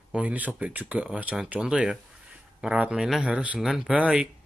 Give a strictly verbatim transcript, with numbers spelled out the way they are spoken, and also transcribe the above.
Oh, ini sobek juga. Wah, jangan contoh ya. Merawat mainan harus dengan baik.